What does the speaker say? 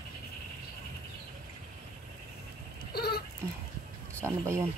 So, ano ba yun?